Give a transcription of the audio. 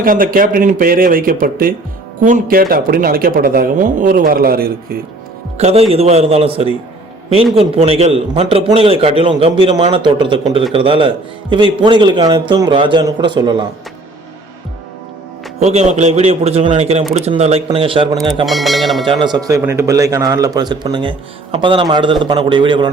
அந்த கேப்டனின் பெயரே வைக்கப்பட்டு கூன் கேட் அப்படின்னு அழைக்கப்பட்டதாகவும் ஒரு வரலாறு இருக்குது. கதை எதுவாக இருந்தாலும் சரி, மெயின் கூன் பூனைகள் மற்ற பூனைகளை காட்டிலும் கம்பீரமான தோற்றத்தை கொண்டிருக்கிறதால இவை பூனைகளுக்கு அனைத்தும் ராஜான்னு கூட சொல்லலாம். ஓகே மக்களே, வீடியோ பிடிச்சிருக்குன்னு நினைக்கிறேன். பிடிச்சிருந்தா லைக் பண்ணுங்கள், ஷேர் பண்ணுங்கள், கமெண்ட் பண்ணுங்கள். நம்ம சேனலை சப்ஸ்கிரைப் பண்ணிட்டு பெல் ஐக்கான ஆனில் செட் பண்ணுங்கள். அப்போ தான் நம்ம அடுத்தடுத்து பண்ணக்கூடிய வீடியோ.